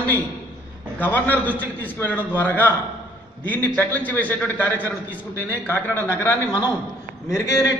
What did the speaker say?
Governor దృష్టికి తీసుకువెళ్లడం ద్వారాగా దీన్ని పెకలించి వేసేటువంటి కార్యాచరణ తీసుకుంటేనే కాకినాడ నగరాన్ని మనం మెరుగైన.